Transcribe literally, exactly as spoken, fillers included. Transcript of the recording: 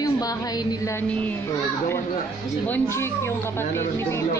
Yung bahay nila ni Bonjik, yung kapatid ni Bibi.